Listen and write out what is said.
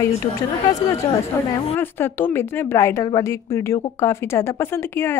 YouTube channel Harshita choice और मैं हूं हर्षिता। तो मेरी ने ब्राइडल वाली एक वीडियो को काफ़ी ज़्यादा पसंद किया है।